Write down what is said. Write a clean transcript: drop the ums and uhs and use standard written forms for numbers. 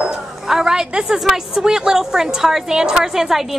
All right, this is my sweet little friend Tarzan. Tarzan's ID